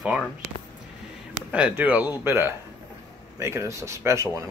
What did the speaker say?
Farms. We're going to do a little bit of making this a special one.